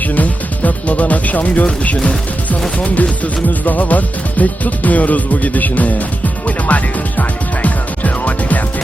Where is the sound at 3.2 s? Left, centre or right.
Left.